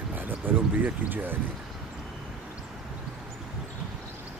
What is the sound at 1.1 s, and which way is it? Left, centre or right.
Speech, right.